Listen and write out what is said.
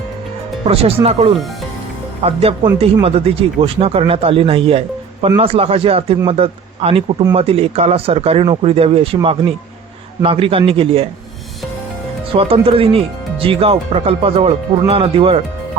प्रशासनाकडून अद्याप कोणतीही मदतीची घोषणा करण्यात आली नाही आहे. 50 लाखाची आर्थिक मदत आणि कुटुंबातील एकाला सरकारी नोकरी द्यावी अशी मागणी नागरिकांनी केली आहे. स्वातंत्र्यदिनी जिगाव प्रकल्पाजवळ पूर्णा नदीवर.